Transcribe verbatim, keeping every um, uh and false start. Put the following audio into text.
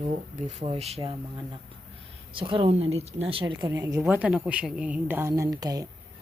Before siya manganak. So karon nandito na siya karon, gibuhatan ako siya higdaanan kay.